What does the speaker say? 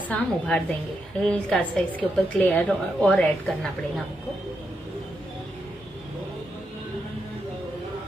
सा हम उभार देंगे, हल्का सा इसके ऊपर क्ले और ऐड करना पड़ेगा हमको।